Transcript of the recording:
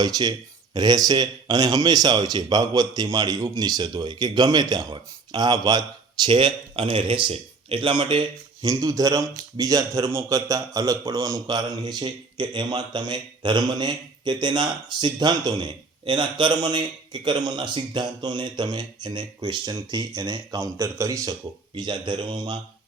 છે, રહેશે અને હંમેશા હોય છે. ભાગવતથી માંડી ઉપનિષદ હોય કે ગમે ત્યાં હોય, આ વાત છે અને રહેશે. એટલા માટે હિન્દુ ધર્મ બીજા ધર્મો કરતાં અલગ પડવાનું કારણ એ છે કે એમાં તમે ધર્મને કે તેના સિદ્ધાંતોને, એના કર્મને કે કર્મના સિદ્ધાંતોને તમે એને ક્વેશ્ચનથી એને કાઉન્ટર કરી શકો. બીજા ધર્મમાં.